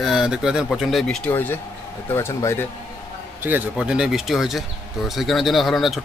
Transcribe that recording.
দেখতে পাচ্ছেন প্রচণ্ডই বৃষ্টি হয়েছে, দেখতে পাচ্ছেন বাইরে, ঠিক আছে, প্রচণ্ডই বৃষ্টি হয়েছে। তো সেই কারণের জন্য ভাবলাম ছোট্ট।